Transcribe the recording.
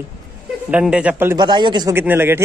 डंडे चप्पल बताइए किसको कितने लगे, ठीक।